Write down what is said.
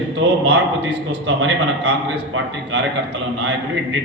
తో మార్పు తీసుకొస్తామని మన కాంగ్రెస్ పార్టీ కార్యకర్తల నాయకులు ఇంటి.